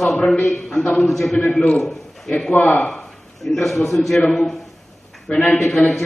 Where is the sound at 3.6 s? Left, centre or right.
Centre.